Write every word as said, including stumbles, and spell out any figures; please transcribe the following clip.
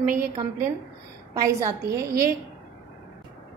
में ये कंप्लेन पाई जाती है। ये।